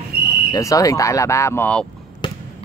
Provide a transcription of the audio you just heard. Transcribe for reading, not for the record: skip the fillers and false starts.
Điểm số hiện tại là 3-1.